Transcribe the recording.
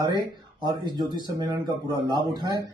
और इस ज्योतिष सम्मेलन का पूरा लाभ उठाएं।